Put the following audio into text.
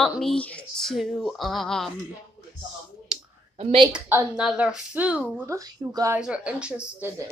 Want me to make another food you guys are interested in.